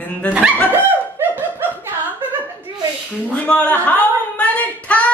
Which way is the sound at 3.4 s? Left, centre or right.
Left.